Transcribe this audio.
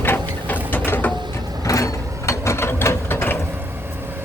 (no speech)